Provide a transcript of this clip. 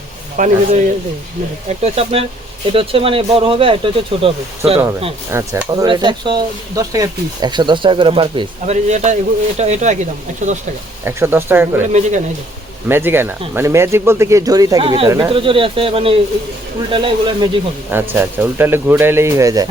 পানি ভিতরে একটা হচ্ছে আপনার, এটা হচ্ছে মানে বড় হবে, এটা হচ্ছে ছোট হবে। ছোট হবে। হ্যাঁ। আচ্ছা, কত করে এটা? 110 টাকা পিস। 110 টাকা করে পার পিস। আবার এই যে এটা একই দাম, 110 টাকা। 110 টাকা করে। ম্যাজিক আয়না, এই যে। ম্যাজিক আয়না, মানে ম্যাজিক বলতে কি জরি থাকে ভিতরে না? ভিতরে জরি আছে, মানে উল্টালে এগুলো ম্যাজিক হবে। আচ্ছা আচ্ছা, উল্টালে ঘুরাইলেই হয়ে যায়।